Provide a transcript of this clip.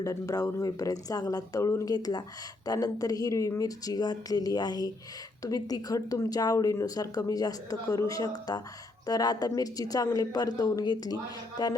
Brown होईपर्यंत चांगला तळून घेतला. त्यानंतर हिरवी मिरची घातलेली आहे. तुम्ही तिखट तुमच्या आवडीनुसार कमी जास्त करू शकता. तर आता मिरची चांगली परतवून घेतली. त्यानंतर.